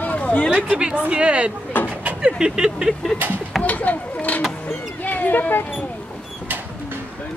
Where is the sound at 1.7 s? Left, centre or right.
Left.